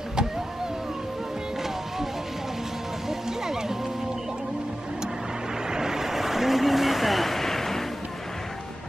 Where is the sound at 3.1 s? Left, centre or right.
Centre.